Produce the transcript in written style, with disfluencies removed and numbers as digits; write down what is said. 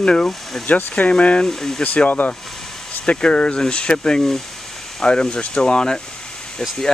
New. It just came in. You can see all the stickers and shipping items are still on it. It's the